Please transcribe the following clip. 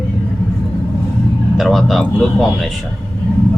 తర్వాత blue combination.